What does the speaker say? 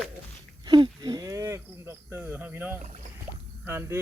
เอ้ กุ้งด็อกเตอร์เฮาพี่น้อง หั้นเด